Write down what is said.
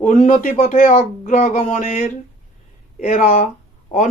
উন্নতি পথে অগ্রগমনের এরা।